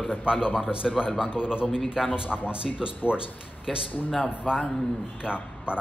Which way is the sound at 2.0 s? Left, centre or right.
Centre.